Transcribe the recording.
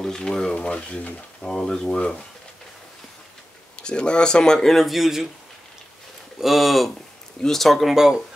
All is well, my G. All is well. Said last time I interviewed you, you was talking about